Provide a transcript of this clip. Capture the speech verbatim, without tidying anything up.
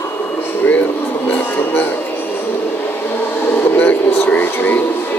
Hurry up, come back, come back. Come back, Mister A-Train.